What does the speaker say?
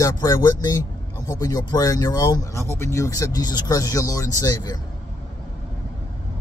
That prayer with me. I'm hoping you'll pray on your own, and I'm hoping you accept Jesus Christ as your Lord and Savior.